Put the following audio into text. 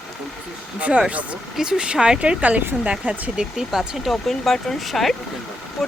Viewers, কিছু শার্টের collection দেখাচ্ছি, দেখতেই পাচ্ছেন এটা open button shirt.